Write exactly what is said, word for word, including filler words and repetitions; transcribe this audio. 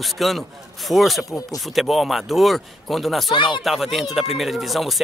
Buscando força para o futebol amador. Quando o Nacional estava dentro da primeira divisão, você